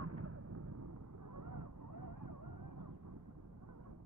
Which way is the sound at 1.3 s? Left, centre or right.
Right.